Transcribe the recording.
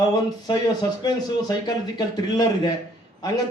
ಒಂದು suspense, psychological thriller ಇದೆ. ಹಂಗಂತ.